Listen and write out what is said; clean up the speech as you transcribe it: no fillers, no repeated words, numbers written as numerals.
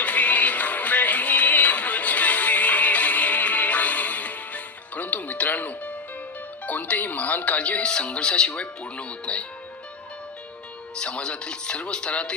भी नहीं कुछ भी. परंतु मित्रांनो, कोणतेही महान कार्य हे संघर्षाशिवाय पूर्ण होत नाही. समाजातील सर्व स्तरातील.